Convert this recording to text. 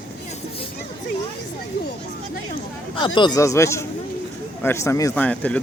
А тут зазвичай, ви ж самі знаєте, люди.